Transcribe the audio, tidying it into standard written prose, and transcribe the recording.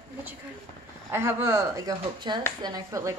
I have a hope chest and I put like.